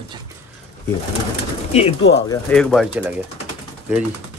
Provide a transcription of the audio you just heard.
ये एक तो आ गया, एक बाहर चला गया। ले जी।